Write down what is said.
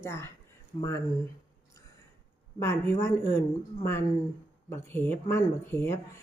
จ้ะมัน บ้านพี่ว่านเอิ้นมันบักเห็บมันบักเห็บ